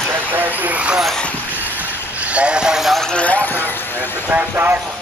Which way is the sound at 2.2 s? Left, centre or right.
Right.